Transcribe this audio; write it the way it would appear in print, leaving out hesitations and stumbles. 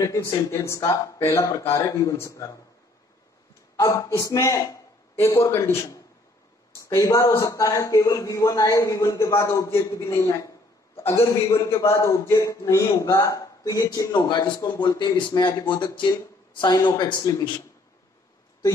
Sentence का पहला प्रकार है V1 से प्रारंभ। अब इसमें एक और कंडीशन है, कई बार हो सकता है केवल V1 आए, V1 के बाद ऑब्जेक्ट भी नहीं आए। तो अगर V1 के बाद ऑब्जेक्ट नहीं होगा तो ये चिन्ह होगा जिसको हम बोलते हैं विस्मयादिबोधक चिन्ह, sign of exclamation. तो।